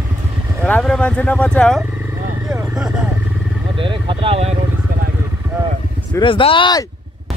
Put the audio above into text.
राम्रो मान्छे नपच्या हो। म धेरै खतरा भयो रोडिसको लागि। सुरेश दाई।